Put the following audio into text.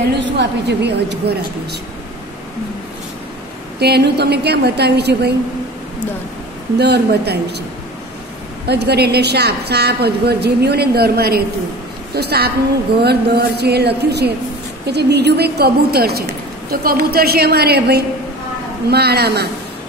પહેલું શું આપ્યું છે ભાઈ? અજગર આપ્યું છે. તો એનું તમને ક્યાં બતાવ્યું છે ભાઈ? દર બતાવ્યું છે. અજગર એટલે સાપ, સાપ, અજગર જે બી હોય ને દરમાં રહેતું હોય. તો સાપનું ઘર દર છે એ લખ્યું છે. કે જે બીજું ભાઈ કબૂતર છે. તો કબૂતર શેમાં રહે ભાઈ? માળામાં.